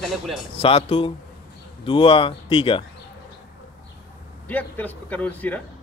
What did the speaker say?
Satu, dua, tiga. Di'ak telespetadór sira,